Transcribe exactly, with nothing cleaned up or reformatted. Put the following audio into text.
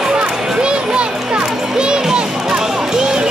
Diletta, Diletta.